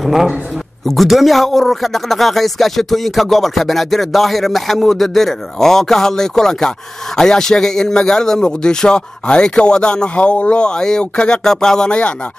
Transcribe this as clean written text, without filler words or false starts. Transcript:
Karnaa. Gudoomiyaha ururka dhaqdhaqaaqa iskaashatooyinka gobolka Banaadir, Daahir Maxamuud Dirir, oo ka hadlay kulanka ayaa sheegay in magaalada Muqdisho ay ka wadaan howlo ay kaga qayb qaadanayaan.